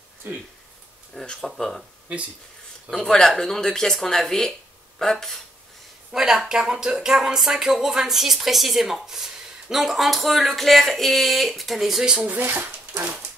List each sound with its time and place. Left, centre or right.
1.2 s speech: centre
2.9 s speech: centre
6.1 s speech: centre
12.4 s speech: right